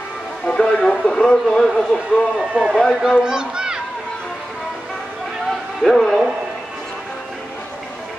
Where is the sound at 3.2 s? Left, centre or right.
Centre.